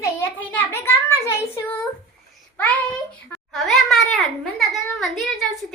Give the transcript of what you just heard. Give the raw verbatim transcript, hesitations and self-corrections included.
તૈયાર થઈને આપણે ગામમાં જઈશું. બાય. હવે અમારે હનુમાન દાદાના મંદિરે જવું છે.